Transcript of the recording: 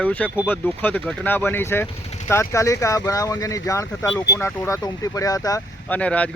છે. ખૂબ જ દુઃખદ ઘટના બની છે. તાત્કાલિક આ બનાવ અંગેની જાણ થતાં લોકોના ટોળા તો ઉમટી પડ્યા હતા અને.